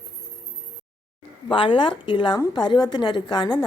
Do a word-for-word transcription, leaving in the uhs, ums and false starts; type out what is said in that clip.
வளர் இளம் பருவத்தினருக்கான.